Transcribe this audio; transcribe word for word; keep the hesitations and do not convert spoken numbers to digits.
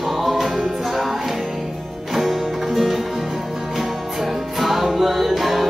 ของใจ จะถามว่าแล้ว